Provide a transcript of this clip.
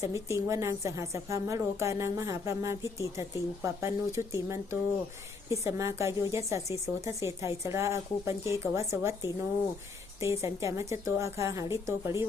samitiṃ vanaṃ. Sahassabrahmalokānaṃ mahābrahmābhitiṭṭhati, upapanno jutimanto bhismākāyo yasassi so. Dasettha issarā āgū paccekavasavattino, tesañca majjhato āgā hārito